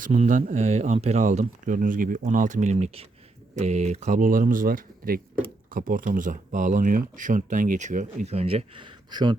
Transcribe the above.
Kısmından ampere aldım. Gördüğünüz gibi 16 milimlik kablolarımız var. Direkt kaportamıza bağlanıyor. Şöntten geçiyor ilk önce. Şönt.